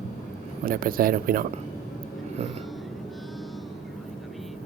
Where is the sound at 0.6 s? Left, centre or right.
Right.